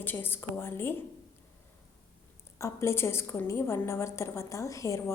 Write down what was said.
చేసుకోవాలి. అప్లై చేసుకొని 1 అవర్ తర్వాత హెయిర్.